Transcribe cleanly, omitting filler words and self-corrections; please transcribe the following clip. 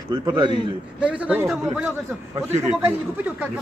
И подарили. Да, и они там валялся все. Вот если в магазине купить, вот как.